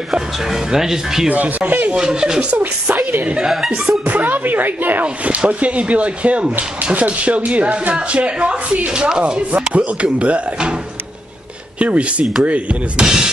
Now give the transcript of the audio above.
Then I just puke. Hey, you're so excited. You're so proud right now. Why can't you be like him? Look how chill he is. That's a chick. Roxy. Oh. Welcome back. Here we see Brady in his.